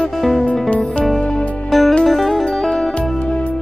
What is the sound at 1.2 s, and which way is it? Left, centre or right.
Music, centre.